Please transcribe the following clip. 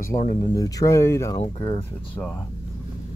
Learning a new trade. I don't care if it's